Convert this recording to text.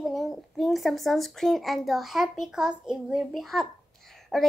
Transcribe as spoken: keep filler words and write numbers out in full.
Evening, bring some sunscreen and a hat because it will be hot.